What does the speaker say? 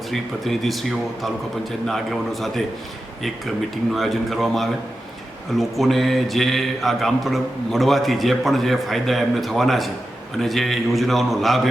શ્રી પ્રતિનિધિશ્રીઓ, તાલુકા પંચાયતના આગેવાનો સાથે એક મિટિંગનું આયોજન કરવામાં આવે. લોકોને જે આ ગામતળ મળવાથી જે પણ જે ફાયદા એમને થવાના છે અને જે યોજનાઓનો લાભ.